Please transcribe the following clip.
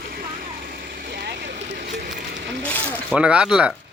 உன்னை காட்டல.